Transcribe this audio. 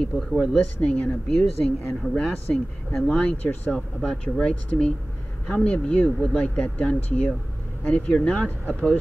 People who are listening and abusing and harassing and lying to yourself about your rights to me, how many of you would like that done to you? And if you're not opposed